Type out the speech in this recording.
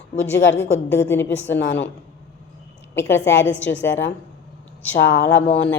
బుజ్జిగాడికి కొద్దిగా తినిపిస్తున్నాను. ఇక్కడ శారీస్ చూసారా, చాలా బాగున్నాయి.